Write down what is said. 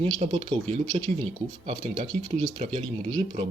Napotkał wielu przeciwników, a w tym takich, którzy sprawiali mu duży problem.